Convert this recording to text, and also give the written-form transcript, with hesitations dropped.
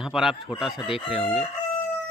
यहाँ पर आप छोटा सा देख रहे होंगे।